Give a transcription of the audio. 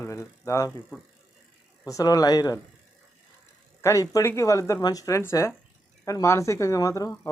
దాదాపు ఇప్పుడు ముసలి వాళ్ళు అయ్యారు వాళ్ళు. కానీ ఇప్పటికీ వాళ్ళిద్దరు మంచి ఫ్రెండ్సే. కానీ మానసికంగా మాత్రం.